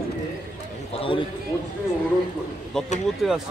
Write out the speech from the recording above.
কথা বলি। দত্তপুকুর থেকে আসছি।